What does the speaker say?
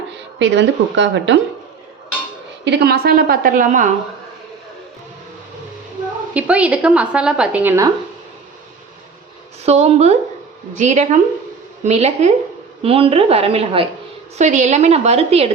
இப்போ இது வந்து குக் ஆகட்டும். இதுக்கு மசாலா பார்த்துடலாமா? இப்போ இதுக்கு மசாலா பார்த்தீங்கன்னா சோம்பு, ஜீரகம், மிளகு, 3 வரமிளகாய். ஸோ இது எல்லாமே நான் வறுத்து எடுத்து.